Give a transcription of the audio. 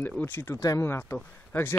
určitú tému na to. Takže.